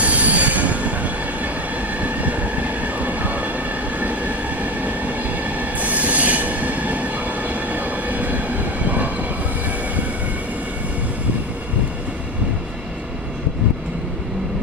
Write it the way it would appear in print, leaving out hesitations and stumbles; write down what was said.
(no speech)